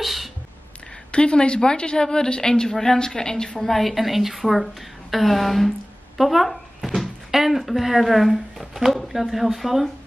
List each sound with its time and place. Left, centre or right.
0.0 s a sound: centre
1.1 s speech: left
3.6 s a woman's voice: centre